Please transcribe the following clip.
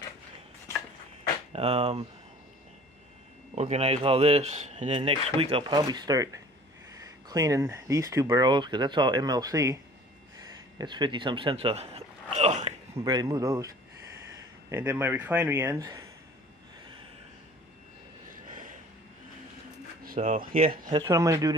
Organize all this, and then next week I'll probably start cleaning these two barrels, because that's all MLC. That's 50 some cents a... Oh, I can barely move those. And then my refinery ends. So yeah, that's what I'm going to do.